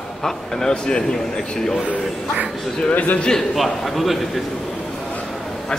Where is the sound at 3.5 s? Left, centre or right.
Centre.